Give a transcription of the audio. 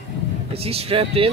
Is he strapped in?